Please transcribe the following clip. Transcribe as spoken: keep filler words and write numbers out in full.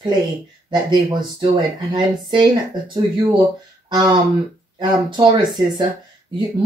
Play that they was doing. And I'm saying to you, um, um, Tauruses, uh, you,